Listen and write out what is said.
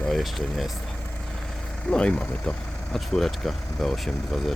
To jeszcze nie jest to. No i mamy to. A4 B820.